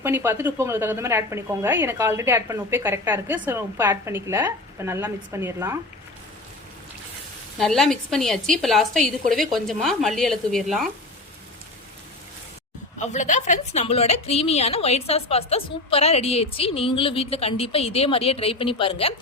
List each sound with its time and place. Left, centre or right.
0.0 s a woman's voice: centre
7.6 s a woman's voice: centre
13.0 s a woman's voice: left